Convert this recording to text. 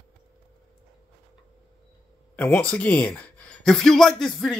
And once again, if you like this video,